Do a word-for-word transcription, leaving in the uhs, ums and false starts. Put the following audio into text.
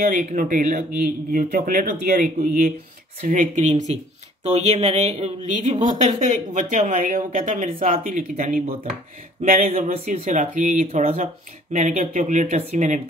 और एक न्यूटेला की जो चॉकलेट होती है और एक ये सफ़ेद क्रीम सी। तो ये मैंने ली थी बोतल, एक बच्चा हमारे का वो कहता मेरे साथ ही लेके जानी बोतल, मैंने ज़बरदस्ती उसे रख लिया। ये थोड़ा सा मैंने कहा चॉकलेट लस्सी मैंने।